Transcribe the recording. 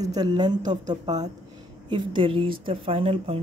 Is the length of the path if they reach the final point.